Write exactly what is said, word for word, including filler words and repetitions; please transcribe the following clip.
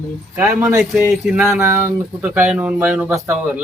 काय म्हणायचंय ती नाना कुठं काय नोन बायनो बसतावर.